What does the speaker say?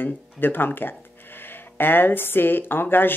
De Pomquet. Elle s'est engagée.